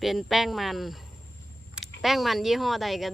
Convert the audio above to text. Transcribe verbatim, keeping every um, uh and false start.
เป็นแป้งมัน แป้งมันยี่ห้อใดก็